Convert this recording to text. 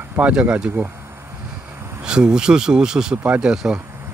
빠져가지고 우수수 우수수 빠져서.